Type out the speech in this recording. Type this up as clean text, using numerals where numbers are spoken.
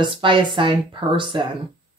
Fire sign person.